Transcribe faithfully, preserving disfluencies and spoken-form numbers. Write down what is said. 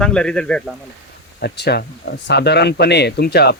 चांगला रिझल्ट भेटला आम्हाला. अच्छा, साधारणपणे तुमच्या.